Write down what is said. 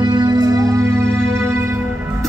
(no speech)